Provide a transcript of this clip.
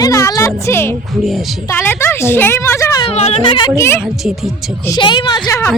আছে। ঘুরে আসি। তাহলে তো সেই মজা হবে, বলো না কাকি? আর যেতে ইচ্ছা করবে। সেই মজা হবে।